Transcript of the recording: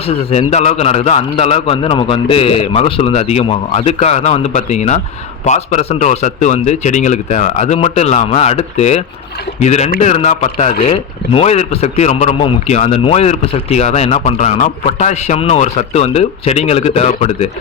எந்த அளவுக்கு நடக்குதோ அந்த அளவுக்கு வந்து நமக்கு வந்து மகசூல் வந்து அதிகமாகும். அதுக்காக தான் வந்து பார்த்திங்கன்னா பாஸ்பரஸ்ன்ற ஒரு சத்து வந்து செடிங்களுக்கு தேவை. அது மட்டும் இல்லாமல் அடுத்து இது ரெண்டும் இருந்தால் பத்தாது, நோய் எதிர்ப்பு சக்தி ரொம்ப ரொம்ப முக்கியம். அந்த நோய் எதிர்ப்பு சக்திக்காக தான் என்ன பண்ணுறாங்கன்னா பொட்டாசியம்னு ஒரு சத்து வந்து செடிங்களுக்கு தேவைப்படுது.